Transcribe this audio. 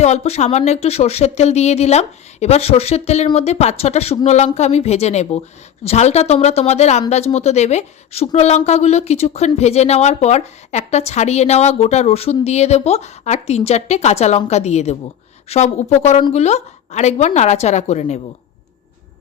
অল্প সামান্য একটু সর্ষের তেল দিয়ে দিলাম। এবার সর্ষের তেলের মধ্যে 5-6টা শুকনো লঙ্কা আমি ভেজে নেব। ঝালটা তোমরা তোমাদের আন্দাজ মতো দেবে। শুকনো লঙ্কাগুলো কিছুক্ষণ ভেজে নেওয়ার পর একটা ছাড়িয়ে নেওয়া গোটা রসুন দিয়ে দেবো আর 3-4টে কাঁচা লঙ্কা দিয়ে দেবো। সব উপকরণগুলো আরেকবার নাড়াচাড়া করে নেব।